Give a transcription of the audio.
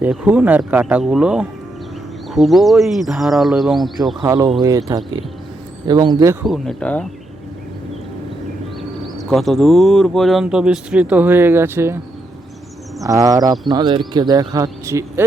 দেখুন, আর কাঁটাগুলো খুবই ধারালো এবং চোখালো হয়ে থাকে। এবং দেখুন এটা কত দূর পর্যন্ত বিস্তৃত হয়ে গেছে। আর আপনাদেরকে দেখাচ্ছি।